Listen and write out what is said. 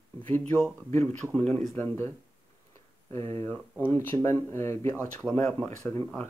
Video 1,5 milyon izlendi. Onun için ben bir açıklama yapmak istedim.